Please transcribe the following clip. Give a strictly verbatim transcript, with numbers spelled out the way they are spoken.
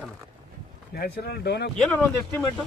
Natural down. ಏನಾರು ಒಂದು estimate.